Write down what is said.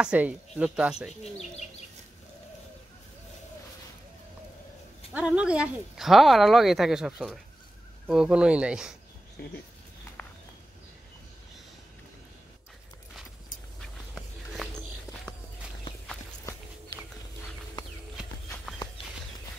আছেই, লোক তো আছে। ওরা লগে আহে। হ্যাঁ, ওরা লগেই থাকে সবসময়, ও কোনোই নাই।